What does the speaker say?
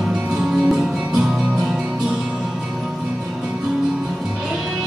(no speech)